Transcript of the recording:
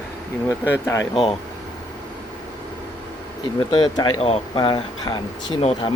อินเวอร์เตอร์จ่ายออก อินเวอร์เตอร์จ่ายออกมาผ่านชิโนทาม